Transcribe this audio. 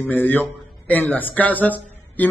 Y medio en las casas. Y